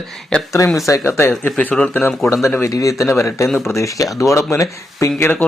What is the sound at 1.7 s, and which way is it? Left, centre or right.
Speech, centre.